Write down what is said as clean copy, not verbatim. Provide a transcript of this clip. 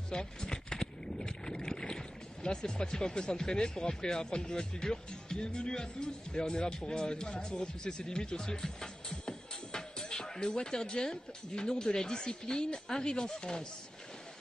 Ça. Là, c'est pratique, on peut s'entraîner pour après apprendre de nouvelles figures. Bienvenue à tous. Et on est là pour surtout repousser ses limites aussi. Le water jump, du nom de la discipline, arrive en France.